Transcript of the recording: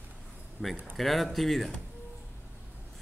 Venga, crear actividad.